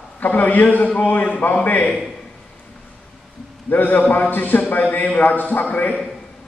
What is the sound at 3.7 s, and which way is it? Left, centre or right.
A man's voice, left.